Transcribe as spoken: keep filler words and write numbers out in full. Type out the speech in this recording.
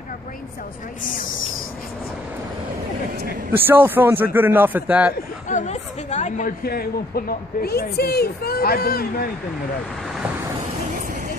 Our brain cells right now. The cell phones are good enough at that. Oh, listen, I My P A won't put nothing past E T anything. I believe anything today. Hey, listen, if they